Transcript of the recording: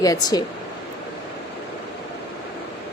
গেছে।